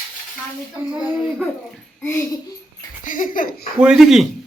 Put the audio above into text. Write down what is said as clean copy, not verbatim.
पोळी दे की.